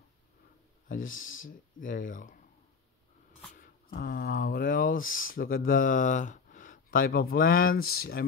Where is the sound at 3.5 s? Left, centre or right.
Left.